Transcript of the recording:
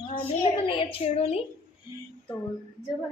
हाँ, नहीं तो नहीं, छेड़ो नहीं। तो जब।